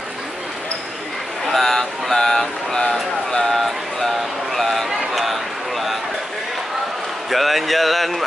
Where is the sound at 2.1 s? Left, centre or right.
Centre.